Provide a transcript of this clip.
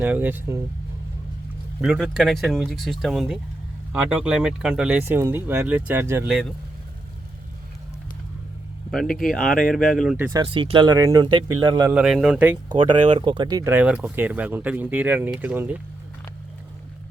Navigation, Bluetooth connection, music system ఉంది. Auto climate control AC ఉంది. Wireless charger లేదు. బండికి ఆరు ఎయిర్ బ్యాగులు ఉంటాయి సార్. సీట్లలో రెండు ఉంటాయి, పిల్లర్లలో రెండు ఉంటాయి. కో డ్రైవర్కి ఒకటి, డ్రైవర్కి ఒక ఎయిర్ బ్యాగ్ ఉంటుంది. ఇంటీరియర్ నీట్గా ఉంది.